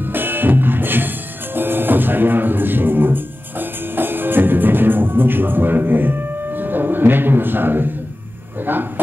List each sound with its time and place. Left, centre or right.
0.0 s music: right
8.6 s speech: right